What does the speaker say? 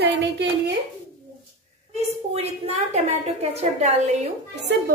करने के लिए स्पून इतना टमाटो केचप डाल रही हूँ। इससे।